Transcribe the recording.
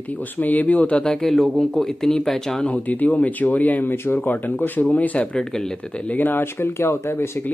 थी। उसमें ये भी होता था कि लोगों को इतनी पहचान होती थी, वो मेच्योर या इमेच्योर कॉटन को शुरू में ही सेपरेट कर लेते थे। लेकिन आजकल क्या होता है, बेसिकली।